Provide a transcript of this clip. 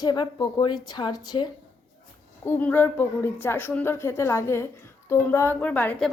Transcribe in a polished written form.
এবার পকোড়ি ছাড়ছে, কুমড়োর পকোড়ি, যা সুন্দর খেতে লাগে। তোমরাও একবার বাড়িতে।